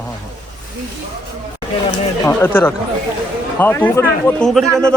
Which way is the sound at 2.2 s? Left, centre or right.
Centre.